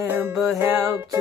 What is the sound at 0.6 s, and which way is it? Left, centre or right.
Music, right.